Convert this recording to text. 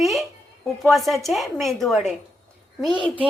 उपवासाचे मेदूवडे. मी इथे.